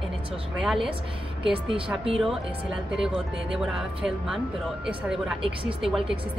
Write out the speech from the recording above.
En hechos reales, que Steve Shapiro es el alter ego de Deborah Feldman, pero esa Deborah existe igual que existe.